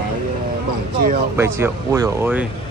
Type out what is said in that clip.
7 triệu. 7 triệu. Ui dồi ôi.